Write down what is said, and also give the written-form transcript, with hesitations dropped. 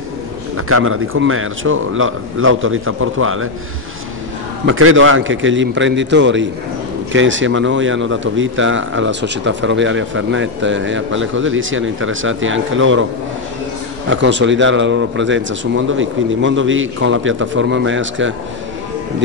La Camera di Commercio, l'autorità portuale, ma credo anche che gli imprenditori che insieme a noi hanno dato vita alla società ferroviaria Fernet e a quelle cose lì siano interessati anche loro a consolidare la loro presenza su Mondovì. Quindi Mondovì con la piattaforma Maersk.